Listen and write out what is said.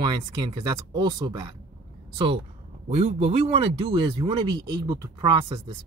Wineskin, because that's also bad. So what we want to do is we want to be able to process this.